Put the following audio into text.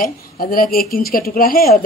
अदरक 1 इंच का टुकड़ा है और।